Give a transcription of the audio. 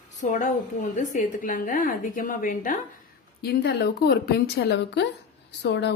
Soda உப்பு வந்து சேர்த்துக்கலாங்க. அதிகமாக வேண்டாம். இந்த அளவுக்கு ஒரு பிஞ்ச் அளவுக்கு சோடா.